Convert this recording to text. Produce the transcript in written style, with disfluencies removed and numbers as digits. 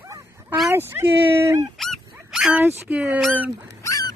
Aşkım. Aşkım.